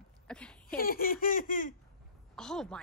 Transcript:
Okay. Oh my.